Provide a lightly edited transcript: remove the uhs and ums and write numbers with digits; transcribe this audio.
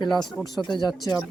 Plus ওর সাথে যাচ্ছে।